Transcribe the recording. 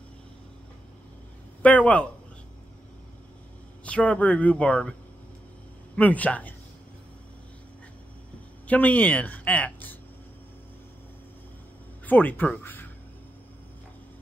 Bearwallow's Strawberry Rhubarb Moonshine. Coming in at 40 proof.